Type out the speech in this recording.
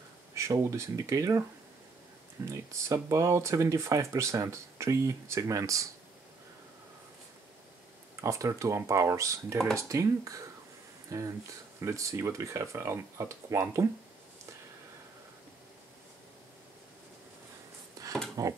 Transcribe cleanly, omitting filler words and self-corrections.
Show this indicator. It's about 75%, 3 segments after 2 amp hours. Interesting. And let's see what we have at quantum. Oh,